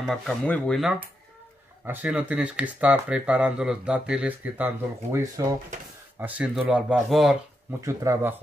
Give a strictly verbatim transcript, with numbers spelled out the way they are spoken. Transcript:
Marca muy buena. Así no tenéis que estar preparando los dátiles, quitando el hueso, haciéndolo al vapor. Mucho trabajo.